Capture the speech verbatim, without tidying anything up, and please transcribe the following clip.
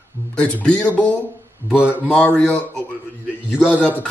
It's beatable, but Mario, you guys have to.